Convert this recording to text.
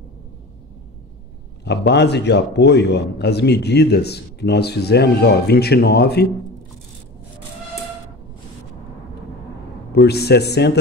A base de apoio, ó, as medidas que nós fizemos, ó, 29 por 60